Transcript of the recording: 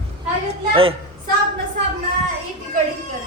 ह्याच्यातल्या ए. साबण साबण एकीकडे कर.